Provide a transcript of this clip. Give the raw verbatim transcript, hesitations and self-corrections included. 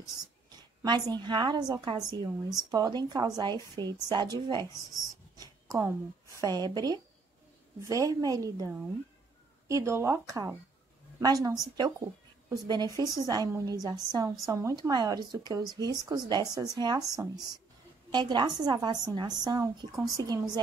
Mas em raras ocasiões podem causar efeitos adversos, como febre, vermelhidão e dor local. Mas não se preocupe, os benefícios da imunização são muito maiores do que os riscos dessas reações. É graças à vacinação que conseguimos.